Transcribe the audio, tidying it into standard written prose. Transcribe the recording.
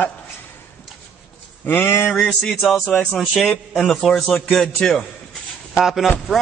And rear seats also excellent shape, and the floors look good too. Hopping up front.